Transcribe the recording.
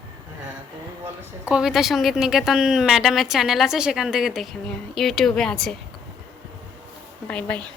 হ্যাঁ, তুমি বলো। কবিতা সঙ্গীত নিকেতন ম্যাডামের চ্যানেল আছে, সেখান থেকে দেখে নিও, ইউটিউবে আছে। Bye bye.